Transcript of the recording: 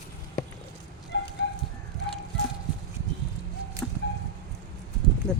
That.